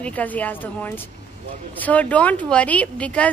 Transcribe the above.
Because he has the horns. So don't worry, because